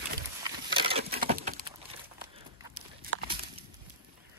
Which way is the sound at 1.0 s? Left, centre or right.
Right.